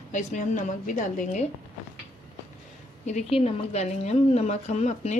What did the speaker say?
और इसमें हम नमक भी डाल देंगे। ये देखिए नमक डालेंगे हम। नमक हम अपने